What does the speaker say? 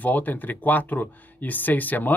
Volta entre 4 e 6 semanas.